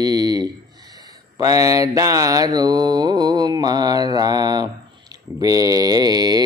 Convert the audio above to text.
पधारो मारा।